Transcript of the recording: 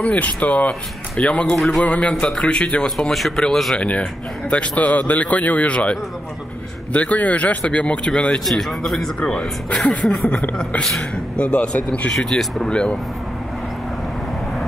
Что я могу в любой момент отключить его с помощью приложения. Так что далеко не уезжай. Далеко не уезжай, чтобы я мог тебя найти. Он даже не закрывается. Ну да, с этим чуть-чуть есть проблема.